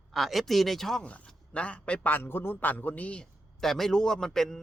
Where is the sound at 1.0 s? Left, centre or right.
Centre.